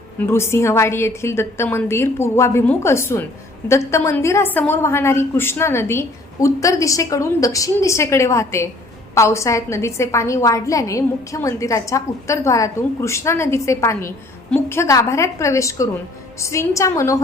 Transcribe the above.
नृसिंहवाडी येथील दत्त मंदिर पूर्वाभिमुख असून दत्त मंदिरासमोर वाहणारी कृष्णा नदी उत्तर दिशेकडून दक्षिण दिशेकडे वाहते. पावसाळ्यात नदीचे पाणी वाढल्याने मुख्य मंदिराच्या उत्तर द्वारातून कृष्णा नदीचे पाणी मुख्य गाभाऱ्यात प्रवेश करून श्रींच्या मनोहर.